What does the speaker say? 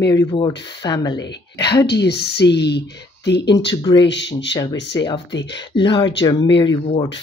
Mary Ward family. How do you see the integration, shall we say, of the larger Mary Ward